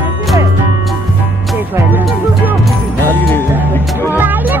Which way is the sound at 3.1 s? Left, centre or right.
Left.